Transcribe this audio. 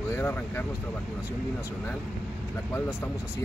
Poder arrancar nuestra vacunación binacional, la cual la estamos haciendo.